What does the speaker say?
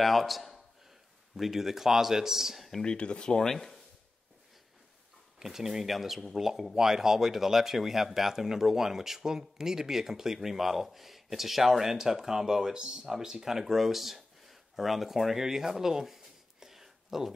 Out, redo the closets, and redo the flooring. Continuing down this wide hallway to the left here, we have bathroom number 1, which will need to be a complete remodel. It's a shower and tub combo. It's obviously kind of gross. Around the corner here, you have a little